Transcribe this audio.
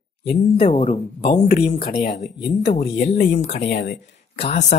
எந்த ஒரு பவுண்டரியும் கிடையாது, எந்த ஒரு எல்லையும் கிடையாது. காசா.